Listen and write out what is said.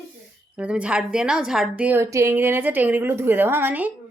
তাহলে তুমি ঝাড় দিয়ে নাও, ঝাড় দিয়ে ওই টেংরি এনেছে, টেংরিগুলো ধুয়ে দাও। হ্যাঁ মানে।